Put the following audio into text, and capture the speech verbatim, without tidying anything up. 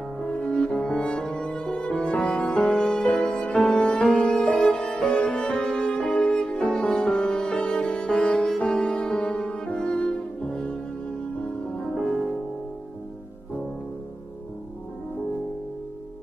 (no speech)